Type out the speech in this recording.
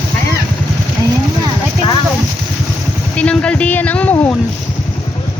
Ayan nga. Ay, tinanggal. Tinanggal diyan ang muhon.